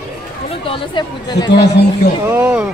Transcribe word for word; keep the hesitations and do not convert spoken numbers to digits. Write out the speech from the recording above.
Ngoluk dolung sé football. সোতৰ সংখ্যক।